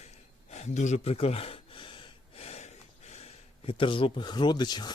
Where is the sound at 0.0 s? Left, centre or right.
Left.